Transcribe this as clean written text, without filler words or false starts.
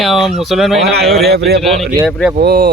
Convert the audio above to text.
ముసలి. రేపు రేపు రేపు రేపు.